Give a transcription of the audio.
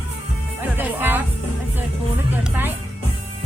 วันเกิดใครวันเกิดปู่หรือเกิดไป